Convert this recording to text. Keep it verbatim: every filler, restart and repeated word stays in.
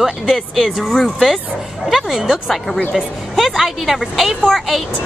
This is Rufus. He definitely looks like a Rufus. His I D number is eight four eight.